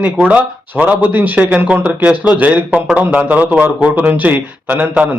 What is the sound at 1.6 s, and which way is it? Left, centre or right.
Speech, right.